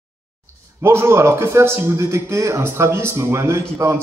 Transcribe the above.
Bonjour, alors que faire si vous détectez un strabisme ou un œil qui part un